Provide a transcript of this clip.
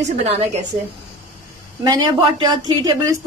इसे बनाना कैसे। मैंने अबाउट 3 टेबल।